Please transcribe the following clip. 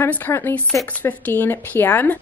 Time is currently 6:15 p.m.